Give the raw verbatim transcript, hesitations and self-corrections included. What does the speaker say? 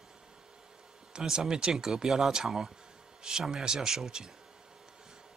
但是上面间隔不要拉长哦，上面还是要收紧。